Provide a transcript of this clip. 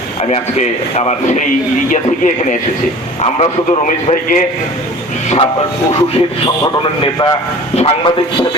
আমি আজকে আমার সেই ইয়ে থেকে এখানে এসেছি। আমরা শুধু রমেশ ভাইকে উষসীর সংগঠনের নেতা, সাংবাদিক হিসেবে।